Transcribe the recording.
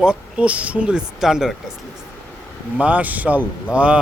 কত সুন্দর স্ট্যান্ডার্ড একটা স্লিভস, মাশাআল্লাহ।